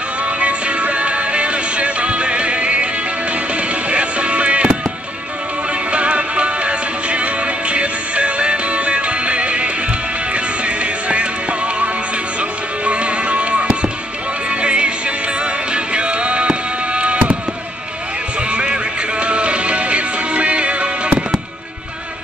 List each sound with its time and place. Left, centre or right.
0.2 s music: right
3.9 s music: right
5.9 s music: right
18.5 s music: right